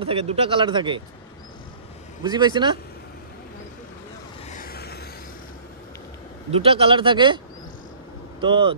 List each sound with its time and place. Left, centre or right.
0.0 s speech: right
2.2 s speech: centre
4.5 s a sound: left
6.5 s speech: right
8.4 s speech: centre